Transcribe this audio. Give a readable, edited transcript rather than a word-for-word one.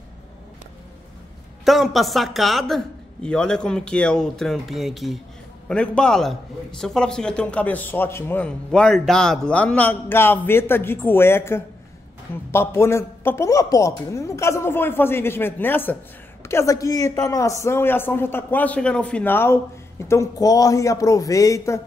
Tampa sacada. E olha como que é o trampinho aqui. Ô, Nego Bala, se eu falar pra você que eu tenho um cabeçote, mano, guardado lá na gaveta de cueca, pra pôr numa pop. No caso, eu não vou fazer investimento nessa, porque essa aqui tá na ação e a ação já tá quase chegando ao final. Então corre, aproveita.